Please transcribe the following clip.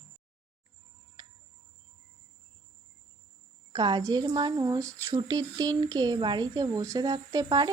কাজের মানুষ ছুটির দিনকে বাড়িতে বসে থাকতে পারে?